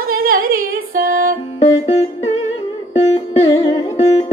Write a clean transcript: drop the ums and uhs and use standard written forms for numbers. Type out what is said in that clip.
க ரி ச.